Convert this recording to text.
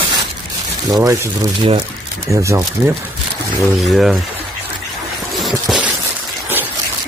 Давайте, друзья, я взял хлеб. Друзья.